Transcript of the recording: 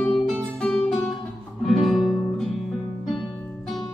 (no speech)